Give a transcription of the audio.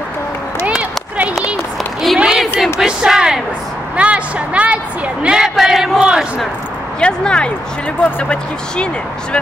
Ми українці. І ми цим пишаємось! Наша нація непереможна! Я знаю, що любов до батьківщини живе.